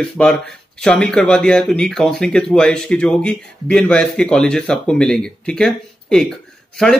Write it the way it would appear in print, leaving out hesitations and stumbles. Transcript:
इस बार शामिल करवा दिया है। तो नीट काउंसलिंग के थ्रू आयुष की जो होगी BNYS के कॉलेजेस आपको मिलेंगे, ठीक है। एक।